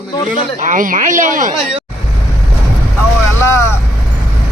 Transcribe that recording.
ಅವ್ ಮಾಡ್ಲಿ ಅವ. ನಾವು ಎಲ್ಲ.